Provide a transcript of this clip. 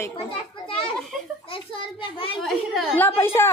50 50 100 रुपियाँ। ल पैसा।